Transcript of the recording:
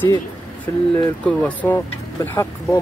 في الكرواسون بالحق. Bon.